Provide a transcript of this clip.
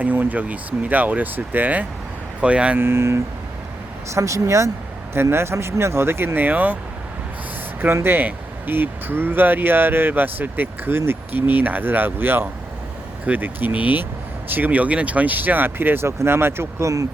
다녀온 적이 있습니다. 어렸을 때 거의 한 30년 됐나요? 30년 더 됐겠네요. 그런데 이 불가리아를 봤을 때 그 느낌이 나더라고요. 그 느낌이 지금 여기는 전시장 앞이라서 그나마 조금.